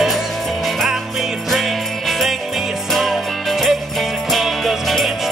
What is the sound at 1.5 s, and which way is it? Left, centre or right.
Jingle bell, centre.